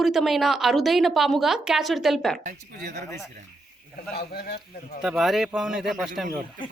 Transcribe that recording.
పూరితమైన అరుదైన పాముగా క్యాచర్ తెలిపారు. ఇంత భారీ పాముని ఇదే ఫస్ట్ టైం చూడడం.